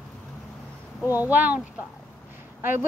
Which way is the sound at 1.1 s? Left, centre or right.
Right.